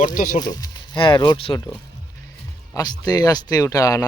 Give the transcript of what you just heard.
Road তো ছোট। হ্যাঁ, রোড ছোট, আস্তে আস্তে উঠান।